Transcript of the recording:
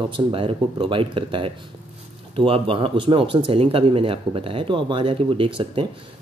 Option buyer को provide करता है। तो आप वहाँ उसमें ऑप्शन सेलिंग का भी मैंने आपको बताया है, तो आप वहाँ जाके वो देख सकते हैं।